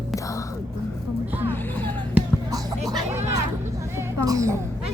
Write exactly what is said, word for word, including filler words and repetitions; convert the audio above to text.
흑방로.